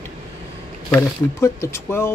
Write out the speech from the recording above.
But if we put the 12